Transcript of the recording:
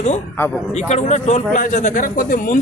ఇక్కడ కూడా toll plaza దగ్గర కొద్దిగా ముందు.